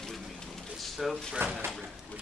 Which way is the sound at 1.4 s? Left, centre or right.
Right.